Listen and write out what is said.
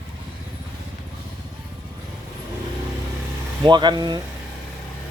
มัวกัน